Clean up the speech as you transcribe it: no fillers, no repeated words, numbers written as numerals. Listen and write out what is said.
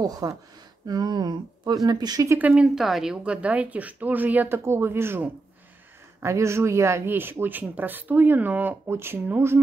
Ну, напишите комментарий, угадайте, что же я такого вяжу. А вяжу я вещь очень простую, но очень нужную.